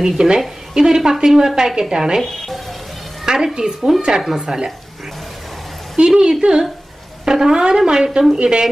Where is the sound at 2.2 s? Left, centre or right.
Centre.